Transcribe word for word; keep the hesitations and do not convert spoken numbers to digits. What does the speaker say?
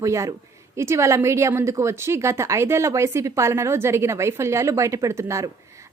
పోయారు. ఇటీవల మీడియా ముందుకు వచ్చి గత ఐదేళ్ల వైసీపీ పాలనలో జరిగిన వైఫల్యాలు బయటపెడుతున్నారు.